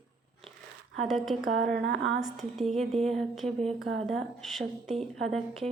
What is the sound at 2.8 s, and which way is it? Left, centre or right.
Speech, right.